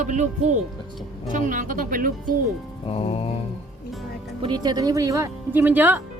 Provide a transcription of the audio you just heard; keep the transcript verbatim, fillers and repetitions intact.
เป็นรูปคู่ ช่องน้องก็ต้องเป็นรูปคู่ อ๋อ พอดีเจอตัวนี้พอดีว่าจริงๆมันเยอะ